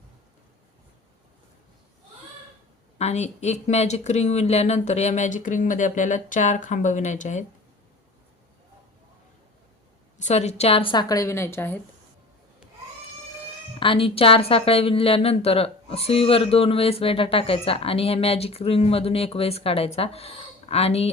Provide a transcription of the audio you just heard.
आणि एक magic ring विणल्यानंतर या मॅजिक रिंगमध्ये आपल्याला 4 खांब विणायचे आहेत, सॉरी 4 साखळ्या विणायच्या आहेत. आणि 4 साखळ्या विणल्यानंतर सुईवर 2 वेळेस वेढा टाकायचा आणि ह्या मॅजिक रिंगमधून एक वेळेस काढायचा आणि.